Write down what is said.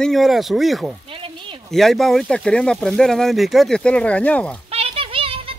Niño era su hijo. Él es mi hijo. Y ahí va ahorita queriendo aprender a andar en bicicleta y usted lo regañaba. Vaya,